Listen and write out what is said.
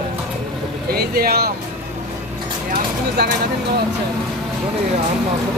এই যে আম, এই আমগুলো জায়গায় না খাওয়া হচ্ছে। আম।